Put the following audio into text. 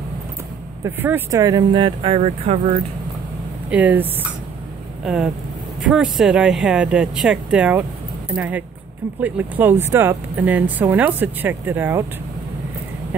The first item that I recovered is a purse that I had checked out, and I had completely closed up, and then someone else had checked it out.